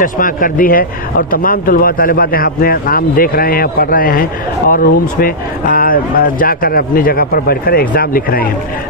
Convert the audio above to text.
चस्पा कर दी है और तमाम तलबा तालिबात यहाँ अपने काम देख रहे हैं, पढ़ रहे हैं और रूम्स में जाकर अपनी जगह पर बैठकर एग्ज़ाम लिख रहे हैं।